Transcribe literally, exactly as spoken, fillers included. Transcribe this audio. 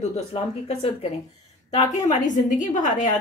दुरूद सलाम की कसरत करें ताकि हमारी ज़िंदगी बहार।